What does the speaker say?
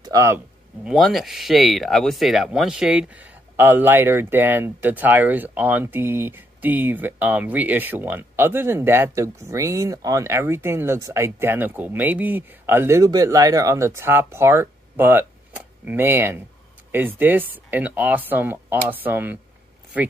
One shade, I would say that one shade lighter than the tires on the reissue one. Other than that, the green on everything looks identical. Maybe a little bit lighter on the top part, but man, is this an awesome, awesome freaking